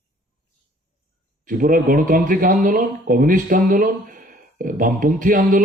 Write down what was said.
ত্রিপুরার গণতান্ত্রিক আন্দোলন, কমিউনিস্ট আন্দোলন, বামপন্থী আন্দোলন।